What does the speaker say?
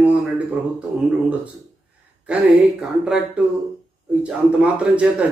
జగన్మోహన్ రెడ్డి ప్రభుత్వం ఉండి ఉండొచ్చు, కానీ కాంట్రాక్టు అంత మాత్రం చేత.